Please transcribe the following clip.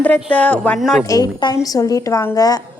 மந்திரத்தை 108 டைம் சொல்லிட்டு வாங்க.